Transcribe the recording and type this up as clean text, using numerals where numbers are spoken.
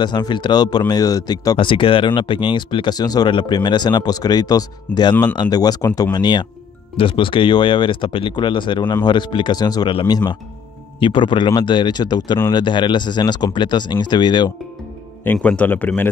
Las han filtrado por medio de TikTok, así que daré una pequeña explicación sobre la primera escena postcréditos de Ant-Man and the Wasp: Quantumania. Después que yo vaya a ver esta película, les haré una mejor explicación sobre la misma. Y por problemas de derechos de autor no les dejaré las escenas completas en este video. En cuanto a la primera